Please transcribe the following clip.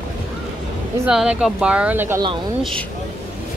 Is that like a bar, like a lounge?